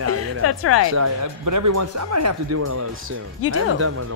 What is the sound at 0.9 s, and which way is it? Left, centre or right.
Speech, right.